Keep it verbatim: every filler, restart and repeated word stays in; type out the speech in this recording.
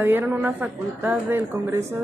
Invadieron una facultad del Congreso.